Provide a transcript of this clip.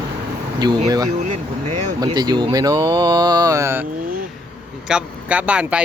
อยู่ไหมวะ เจซิวเล่นผมแล้ว มันจะอยู่ไหมเนาะ กลับบ้านไป